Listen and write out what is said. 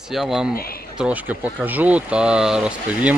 Я вам трошки покажу та розповім.